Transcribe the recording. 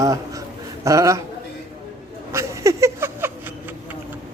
Ano na?